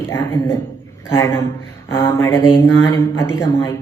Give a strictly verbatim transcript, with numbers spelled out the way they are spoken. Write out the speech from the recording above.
എന്ന്. കാരണം ആ മഴ എങ്ങാനും അധികമായി.